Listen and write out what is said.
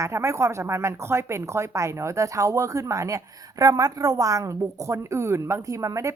ทำให้ความสัมพันธ์มันค่อยเป็นค่อยไปเนาะแต่ Tower ขึ้นมาเนี่ยระมัดระวังบุคคลอื่น บางทีมันไม่ได้